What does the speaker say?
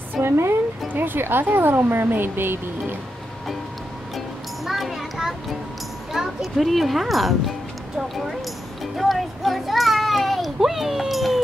Swimming? There's your other little mermaid baby. Mommy, I got Who do you have? Dory. Dory goes away. Whee!